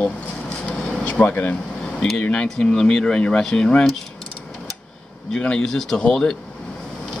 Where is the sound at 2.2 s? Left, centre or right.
Left.